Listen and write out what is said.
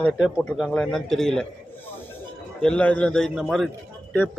அந்த டேப் போட்டிருக்காங்களா என்னன்னு தெரியல. எல்லா இதில் இந்த மாதிரி டேப்.